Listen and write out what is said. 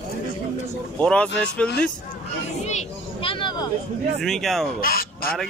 Xo'roz nechi pul deysiz? 100 ming kami bor. 100 ming kami bor. Narigi.